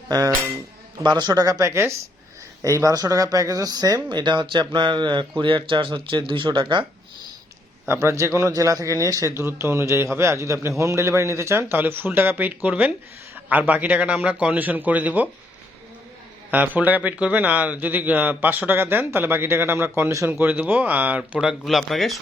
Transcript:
1200 টাকা প্যাকেজ। এই 1200 টাকা প্যাকেজও সেম, এটা হচ্ছে আপনার কুরিয়ার চার্জ হচ্ছে 200 টাকা। আপনার যে কোনো জেলা থেকে নিয়ে সেই দূরত্ব অনুযায়ী হবে। আর যদি আপনি হোম ডেলিভারি নিতে চান তাহলে ফুল টাকা পেইড করবেন, আর বাকি টাকাটা আমরা কন্ডিশন করে দিব। ফুল টাকা পেড করবেন, আর যদি 500 টাকা দেন তাহলে বাকি টাকাটা আমরা কন্ডিশন করে দিব, আর প্রোডাক্টগুলো আপনাকে।